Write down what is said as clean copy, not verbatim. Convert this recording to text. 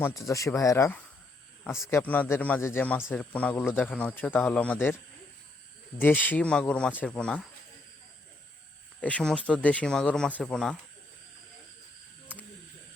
মৎস্য চাষি ভাইয়েরা, আজকে আপনাদের মাঝে যে মাছের পোনাগুলো দেখানো হচ্ছে তা হলো আমাদের দেশি মাগুর মাছের পোনা। এই সমস্ত দেশি মাগুর মাছের পোনা।